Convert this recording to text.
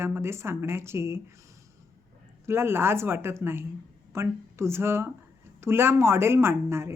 मध्ये सांगण्याची तुला लाज वाटत नाही, पण तुला मॉडेल मानणारे.